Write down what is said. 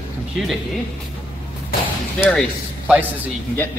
Computer here. There's various places that you can get